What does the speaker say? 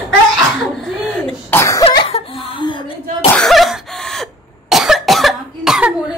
বুঝছিস? মা মরে যাবে, মা কিন্তু মরে।